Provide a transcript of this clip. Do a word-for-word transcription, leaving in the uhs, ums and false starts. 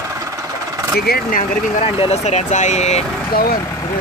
हे gate नांगर बिंगर आणलेलं सऱ्यांचा आहे. जावन.